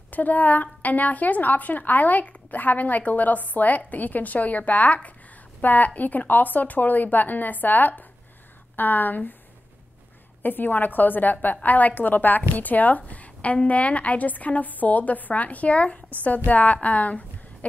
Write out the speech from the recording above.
Ta-da! And now here's an option. I like having like a little slit that you can show your back, but you can also totally button this up if you want to close it up, but I like the little back detail. And then I just kind of fold the front here so that it